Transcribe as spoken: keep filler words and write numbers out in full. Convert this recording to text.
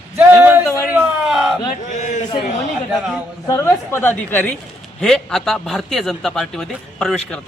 हेमंतवाडी गट तसेच वणी गटातील सर्वच पदाधिकारी हे आता भारतीय जनता पार्टीमध्ये प्रवेश करत.